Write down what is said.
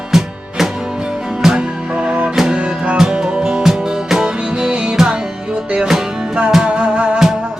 มันบ่คือเขา ผู้มีบังอยู่เต็มบ้า